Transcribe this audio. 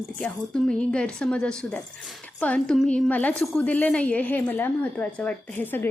की अहो, तुम्ही गैरसमज असू द्यात, पण तुम्ही मला चुकू दिले नाही आहे, हे मला महत्त्वाचं वाटतं. हे सगळे.